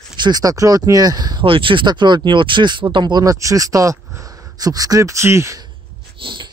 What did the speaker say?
300-krotnie, oj 300-krotnie, o 300, tam ponad 300 subskrypcji.